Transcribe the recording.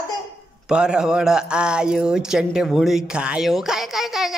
परवड आयो चन्टे भुँडी खायो, खायो खायो खायो।